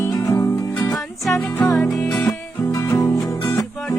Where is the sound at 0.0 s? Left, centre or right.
Left.